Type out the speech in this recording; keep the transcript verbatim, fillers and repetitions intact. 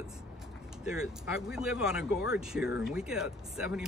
There, I, we live on a gorge here, and we get seventy.